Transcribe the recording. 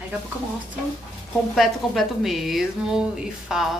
Daqui a pouco eu mostro completo, completo mesmo e falo.